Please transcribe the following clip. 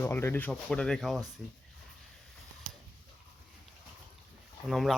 Already সব কটারে খাওয়াচ্ছি। এখন আমরা।